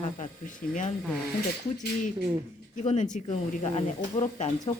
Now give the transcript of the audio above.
박아 두시면 돼요. 근데 굳이 이거는 지금 우리가 안에 오버록도 안 쳤고.